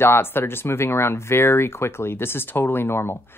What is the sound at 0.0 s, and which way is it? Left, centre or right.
Speech, left.